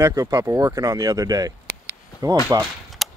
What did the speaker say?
Echopup were working on the other day. Come on, pup.